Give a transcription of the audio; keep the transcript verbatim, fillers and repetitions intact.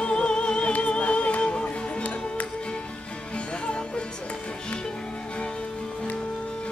That's not working.